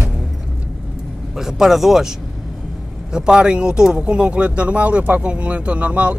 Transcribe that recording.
reparadores reparem o turbo como um cliente normal, eu pago como um cliente normal.